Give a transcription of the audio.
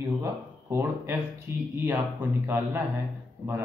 होगा। कोण FGE आपको निकालना है। बराबर।